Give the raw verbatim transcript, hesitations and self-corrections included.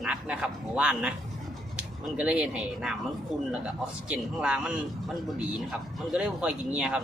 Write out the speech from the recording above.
หนักนะครับเมื่อวานนะ มันก็เลยเห็นให้น้ำมันขุ่นแล้วก็ออกซิเจนข้างล่างมันมันบ่ดีนะครับ มันก็เลยบ่ค่อยกินเงี้ยครับ